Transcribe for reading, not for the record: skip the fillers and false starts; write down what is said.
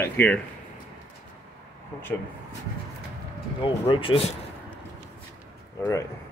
Back here. Bunch of big old roaches. All right.